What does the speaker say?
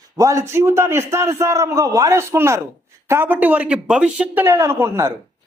వాళ్ళ జీవితాన్ని ఇష్టానుసారంగా వాడేసుకున్నారు కాబట్టి వారికి భవిష్యత్తు లేదనుకుంటున్నారు.